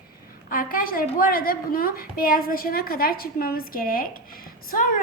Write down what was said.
Arkadaşlar, bu arada bunu beyazlaşana kadar çırpmamız gerek. Sonra